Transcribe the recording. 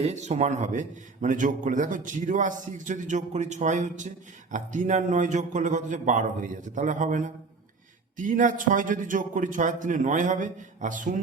সমান হবে, মানে যোগ করলে দেখো 0 আর 6 যদি যোগ করি 6 হচ্ছে, আর 3 আর 9 যোগ করলে কত হচ্ছে? 12 হয়ে যাচ্ছে, তাহলে হবে না। 3 আর 6 যদি যোগ করি 6 আর 3 9 হবে, আর 0।